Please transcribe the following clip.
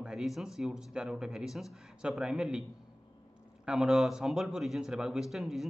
ଭ୍ୟାରିଏସନ୍ସ, ଇଏ ହେଉଛି ତାର ଗୋଟେ ଭ୍ୟାରିଏସନ୍ସ। ସୋ ପ୍ରାଇମେରଲି ଆମର ସମ୍ବଲପୁର ରିଜନ୍ସରେ ବା ୱେଷ୍ଟର୍ଣ୍ଣ।